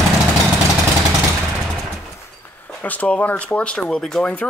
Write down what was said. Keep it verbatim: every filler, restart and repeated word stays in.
This twelve hundred Sportster will be going through.